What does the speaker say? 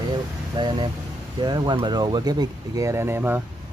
Đây anh em, chế One Pro WG đây anh em ha.